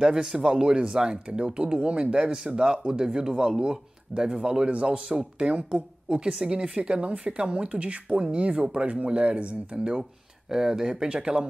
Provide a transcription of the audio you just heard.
Deve se valorizar, entendeu? Todo homem deve se dar o devido valor, deve valorizar o seu tempo, o que significa não ficar muito disponível para as mulheres, entendeu? De repente aquela